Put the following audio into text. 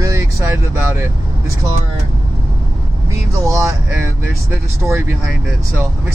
Really excited about it. This car means a lot, and there's a story behind it, so I'm